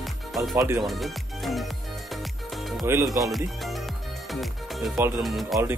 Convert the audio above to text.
அது ஃபால்ட்டி ரேமானது உங்கள் கையில் இருக்கா ஆல்ரெடி? இது faulty RAM already.